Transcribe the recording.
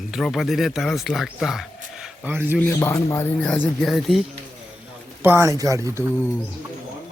દ્રૌપદીને તરસ લાગતા અર્જુને બાણ મારીને આ જગ્યાએથી પાણી કાઢ્યું હતું.